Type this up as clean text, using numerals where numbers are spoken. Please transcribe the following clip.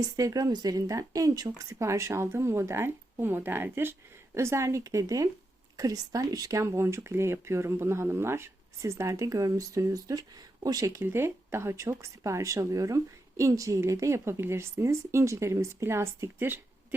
Instagram üzerinden en çok sipariş aldığım model bu modeldir. Özellikle de kristal üçgen boncuk ile yapıyorum bunu hanımlar. Sizler de görmüşsünüzdür. O şekilde daha çok sipariş alıyorum. İnci ile de yapabilirsiniz. İncilerimiz plastiktir.